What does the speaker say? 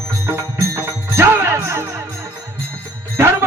ज्यावेळेस धर्म.